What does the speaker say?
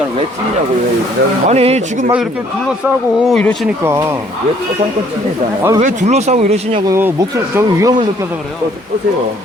왜 찍냐고요. 아니, 지금 막 이렇게 둘러싸고 이러시니까. 왜 초상권 침해잖아요. 아니, 왜 둘러싸고 이러시냐고요. 목숨, 저 위험을 느껴서 그래요. 끄세요.